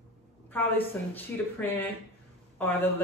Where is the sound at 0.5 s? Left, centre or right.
Centre.